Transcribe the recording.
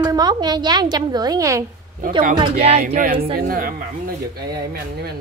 51 nha, giá 150 ngàn. Nói chung hơi dơ, chưa vệ sinh. Nó ẩm ẩm nó giật ai mấy anh.